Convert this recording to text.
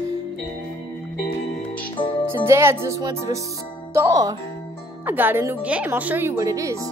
Today I just went to the store. I got a new game. I'll show you what it is.